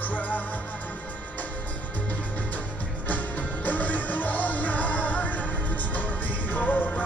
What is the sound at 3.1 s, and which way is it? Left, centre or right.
Music, left.